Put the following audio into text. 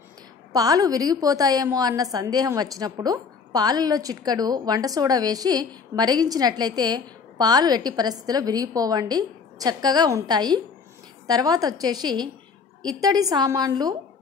పాలు విరిగిపోతాయేమో అన్న సందేహం వచ్చినప్పుడు పాలల్లో చిటికెడు వంట సోడా వేసి మరిగించినట్లయితే పాలు ఎట్టి పరిస్థితుల్లో విరిగిపోవండి, చక్కగా ఉంటాయి. తర్వాత వచ్చేసి ఇత్తడి సామాన్లు.